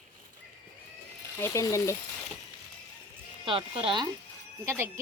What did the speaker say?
అయిపోయిందండి తోటకూర. ఇంకా దగ్గర.